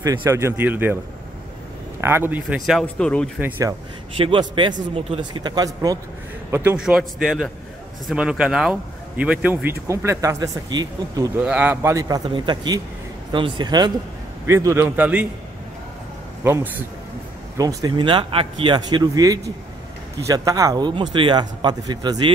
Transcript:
Diferencial dianteiro dela. A água do diferencial estourou o diferencial. Chegou as peças, o motor dessa aqui tá quase pronto. Vai ter um shorts dela essa semana no canal e vai ter um vídeo completaço dessa aqui com tudo. A bala de prata também tá aqui. Estamos encerrando. Verdurão tá ali. Vamos terminar aqui a cheiro verde, que já tá. Eu mostrei a pata de frente traseira.